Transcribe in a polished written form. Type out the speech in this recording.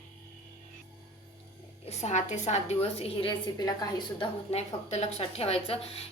6 ते 7 दिवस ही रेसिपीला काहीसुद्धा होत नाही. फक्त लक्षात ठेवायचं.